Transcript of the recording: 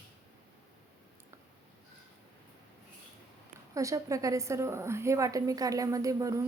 अशा प्रकारे सर्व हे वाटण मी कारल्यामध्ये भरून.